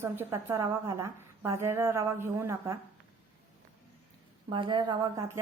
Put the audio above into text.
चमचे कच्चा रवा घाला. भाजलेला रवा घेऊ नका. भाजलेला रवा घातल्या.